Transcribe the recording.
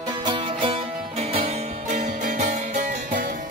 (no speech)